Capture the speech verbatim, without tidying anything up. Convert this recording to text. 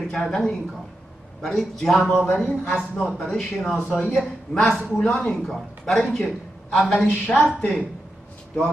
کردن این کار، برای جمع‌آوری این اسناد، برای شناسایی مسئولان این کار، برای اینکه اولین شرط.